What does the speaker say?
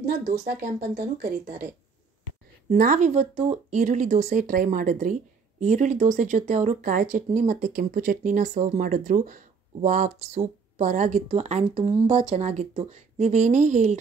ಇದನ್ನ ದೋಸಾ ಕ್ಯಾಂಪ್ ಅಂತಲೂ ಕರೀತಾರೆ. ನಾವಿವತ್ತು ಈರುಳ್ಳಿ ದೋಸೆ ಟ್ರೈ ಮಾಡಿದ್ರಿ. ಈರುಳ್ಳಿ ದೋಸೆ ಜೊತೆ ಅವರು ಕಾಯಿ ಚಟ್ನಿ ಮತ್ತು ಕೆಂಪು ಚಟ್ನಿನ ಸರ್ವ್ ಮಾಡಿದ್ರು. ವಾವ್, ಸೂಪರಾಗಿತ್ತು ಆ್ಯಂಡ್ ತುಂಬ ಚೆನ್ನಾಗಿತ್ತು. ನೀವೇನೇ ಹೇಳಿ.